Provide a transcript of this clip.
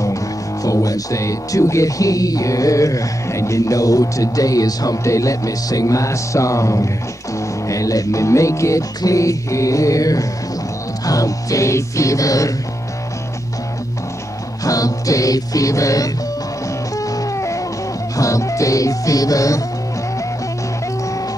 For Wednesday to get here. And you know today is hump day, let me sing my song. And let me make it clear. Hump day fever. Hump day fever. Hump day fever.